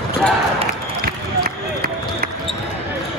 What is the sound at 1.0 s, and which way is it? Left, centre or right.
Run, right.